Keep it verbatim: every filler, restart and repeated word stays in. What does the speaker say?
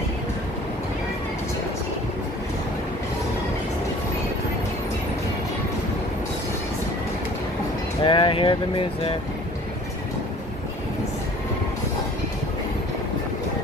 Yeah, I hear the music.